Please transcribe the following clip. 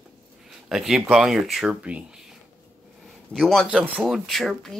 I keep calling her Chirpy. You want some food, Chirpy?